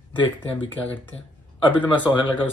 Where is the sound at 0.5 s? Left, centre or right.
Centre.